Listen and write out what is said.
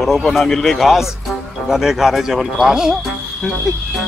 घोड़ों को ना मिल रही घास, गधे खा रहे च्यवनप्राश।